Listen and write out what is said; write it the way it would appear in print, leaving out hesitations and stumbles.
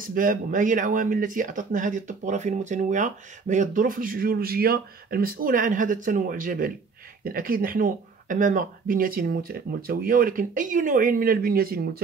الأسباب وما هي العوامل التي أعطتنا هذه الطبوغرافيا المتنوعة؟ ما هي الظروف الجيولوجية المسؤولة عن هذا التنوع الجبلي؟ إذن أكيد نحن أمام بنية ملتوية، ولكن أي نوع من البنية الملتوية؟